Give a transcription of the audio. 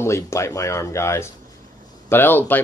Normally bite my arm, guys. But I don't bite.